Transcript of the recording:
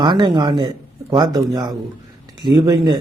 5နဲ့5နဲ့ဂွား3ညကိုဒီ၄ဘိန်းနဲ့။